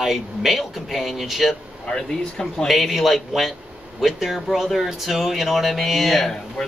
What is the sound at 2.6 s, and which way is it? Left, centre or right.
Speech, centre.